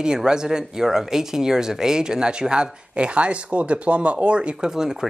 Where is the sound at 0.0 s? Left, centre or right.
Centre.